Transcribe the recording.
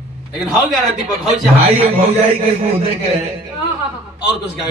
लेकिन हो गया ना दीपक, हो। भाई भौजाई के मुंह देखे। और कुछ।